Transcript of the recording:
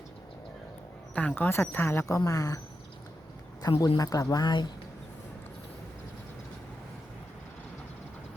ต่างก็ศรัทธาแล้วก็มา ทำบุญมากราบไหว้